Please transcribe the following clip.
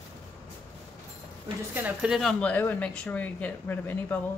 We're just gonna put it on low and make sure we get rid of any bubbles.